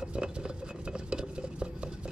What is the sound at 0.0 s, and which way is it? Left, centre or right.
Cutlery, right.